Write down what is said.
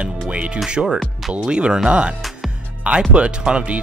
Way too short, believe it or not. I put a ton of detail.